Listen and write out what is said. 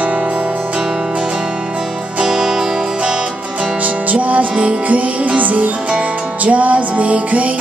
She drives me crazy, drives me crazy.